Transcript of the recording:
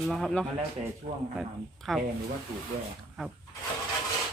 เนาะครับเนาะ มันแล้วแต่ช่วงอาหาร ครับ แพงหรือว่าถูกด้วย ครับ